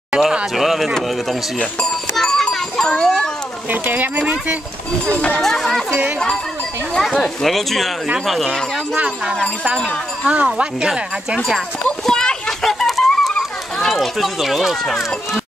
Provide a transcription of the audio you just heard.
嘴巴那边怎么有个东西啊？给给妹妹吃，吃。拿过去啊！你们怕啥？不用怕，妈咪帮你。哦，我掉了，好捡起来。不乖。哦，这只怎么那么强啊？